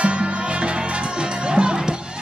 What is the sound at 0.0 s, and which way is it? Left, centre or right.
Music, right.